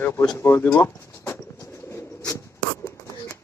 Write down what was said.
পরিষ্কার করে দিব।